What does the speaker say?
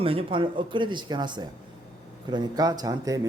메뉴판을 업그레이드 시켜놨어요. 그러니까 저한테.